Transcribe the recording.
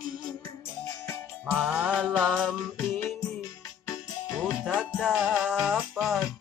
Malam ini ku tak dapat.